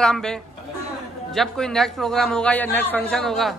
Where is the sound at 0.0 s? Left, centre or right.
Centre.